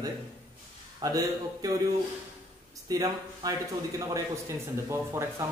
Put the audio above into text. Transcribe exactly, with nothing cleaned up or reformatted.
അത് ഒക്കെ ഒരു സ്ഥിരം ആയിട്ട് ചോദിക്കുന്ന കുറെ ക്വസ്റ്റ്യൻസ് ഉണ്ട്. ഇപ്പോൾ ഫോർ എക്സാമ്പിൾ.